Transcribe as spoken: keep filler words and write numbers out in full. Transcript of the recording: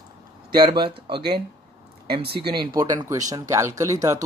ત્યારબાદ again એમસીક્યુની important question કે alkali ધાતુ.